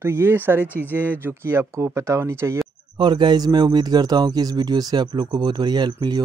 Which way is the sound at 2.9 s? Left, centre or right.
Right.